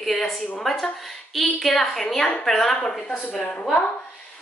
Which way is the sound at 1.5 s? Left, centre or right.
Centre.